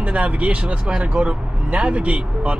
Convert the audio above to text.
The navigation, let's go ahead and go to navigate on